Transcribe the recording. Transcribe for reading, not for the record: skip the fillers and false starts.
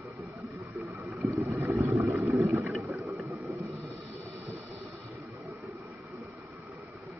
(no speech)